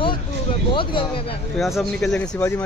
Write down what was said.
बहुत गर्मी है। तो यहाँ से हम निकल जाएंगे शिवाजी।